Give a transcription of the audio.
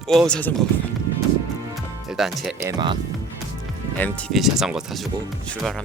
자전거. 일단 제 에마 MTB 자전거 타주고 출발합니다.